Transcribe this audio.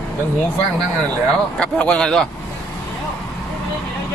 ทั้งหูฟังทั้งนั้นแล้ว กลับไปเอากันตัว